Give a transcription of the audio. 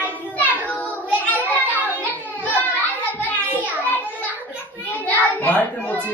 מה הייתם רוצים?